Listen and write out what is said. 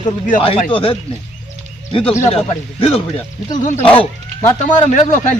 કરું બીજા પપાડી. આ ઈ તો છે જ ને. લીધલ પડ્યા. બીજા પપાડી. લીધલ પડ્યા. નીતલ જોન તમે. આવો. માં તમારો મેળલો ખાલી.